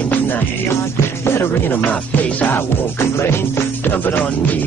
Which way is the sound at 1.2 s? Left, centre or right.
Left.